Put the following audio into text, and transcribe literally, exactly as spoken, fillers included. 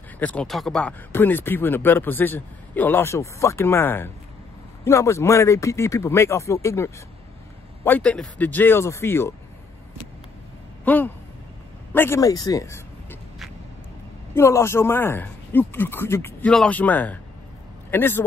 that's gonna talk about putting these people in a better position. You done lost your fucking mind. You know how much money they these people make off your ignorance? Why you think the, the jails are filled? Hmm? Make it make sense. You done lost your mind. You, you, you, you done lost your mind. And this is